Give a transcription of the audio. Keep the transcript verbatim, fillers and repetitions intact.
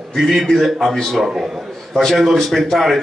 Vivibile a misura d'uomo, facendo rispettare.